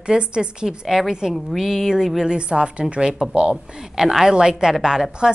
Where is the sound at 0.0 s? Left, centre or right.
Right.